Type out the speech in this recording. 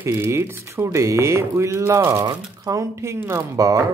Kids, today we learn counting number.